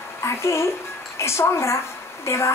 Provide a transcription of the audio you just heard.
Aquí es sombra, debajo.